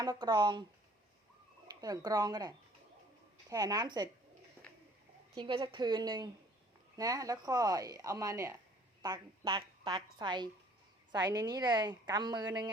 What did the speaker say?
ำแล้วกรอง ไม่ต้องกรองก็ได้ แช่น้ำเสร็จ ทิ้งไว้สักคืนหนึ่ง นะ แล้วก็เอามาเนี่ย ตักตักตักใส่ในนี้เลยกำมือหนึ่ง